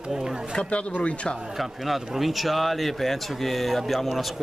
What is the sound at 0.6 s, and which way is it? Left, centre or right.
Speech, left.